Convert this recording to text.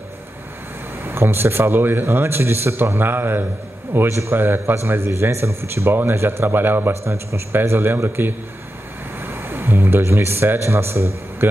Como você falou, antes de se tornar hoje é quase uma exigência no futebol, né? Já trabalhava bastante com os pés. Eu lembro que em 2007, nossa